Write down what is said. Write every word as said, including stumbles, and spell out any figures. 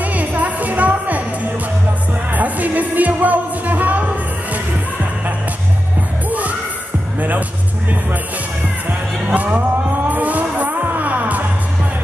Hands, I see it already. I see Miss Nia Rose in the house. Man, that was too many right there, man. All right.